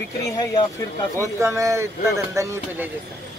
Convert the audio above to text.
बिक्री है या फिर काफी बहुत कम है, इतना धंधा नहीं है पहले जैसा।